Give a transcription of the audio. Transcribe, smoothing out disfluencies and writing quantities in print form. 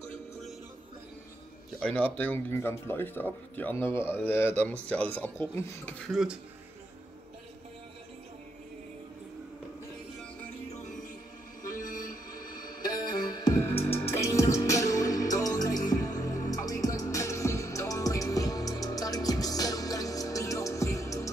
Die eine Abdeckung ging ganz leicht ab, die andere, Alter, da musste ja alles abruppen, gefühlt.